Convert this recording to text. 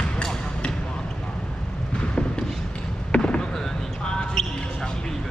我好像有可能你距离墙壁。